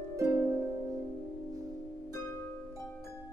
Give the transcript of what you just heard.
(no speech)